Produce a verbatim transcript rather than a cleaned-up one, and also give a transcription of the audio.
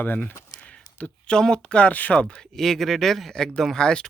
পাবেন। তো চমৎকার সব এ গ্রেডের একদম হাইয়েস্ট।